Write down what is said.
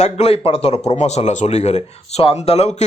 தக்லை படத்தோட ப்ரொமோஷனில் சொல்லிக்காரு. ஸோ அந்த அளவுக்கு.